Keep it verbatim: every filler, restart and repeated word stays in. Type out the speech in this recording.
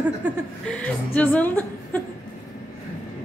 Cızıldı.